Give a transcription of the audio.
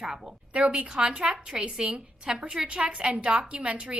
Travel. There will be contact tracing, temperature checks, and documentary